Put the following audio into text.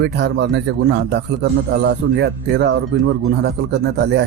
ठार मारण्याचा गुन्हा दाखल करण्यात आला असून यात 13 आरोपींवर गुन्हा दाखल करण्यात आले आहे.